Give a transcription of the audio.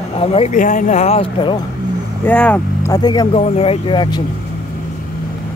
I'm right behind the hospital. Yeah, I think I'm going the right direction.